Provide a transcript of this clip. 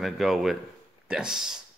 Gonna go with this.